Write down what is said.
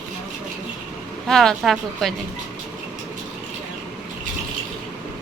হ্যাঁ, থাকুক কয়দিন।